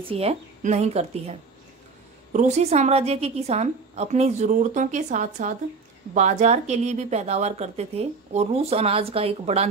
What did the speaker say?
है नहीं करती है। रूसी साम्राज्य के किसान अपनी जरूरतों के साथ साथ बाजार के लिए भी पैदावार करते थे और रूस अनाज का एक बड़ा।